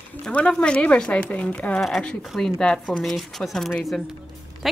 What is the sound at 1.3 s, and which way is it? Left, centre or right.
Speech, left.